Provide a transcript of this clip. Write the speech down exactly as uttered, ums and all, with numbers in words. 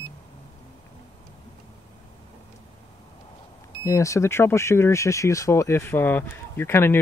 Yeah, so the troubleshooter is just useful if uh, you're kind of new.